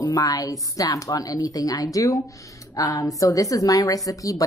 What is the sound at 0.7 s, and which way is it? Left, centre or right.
Speech, left.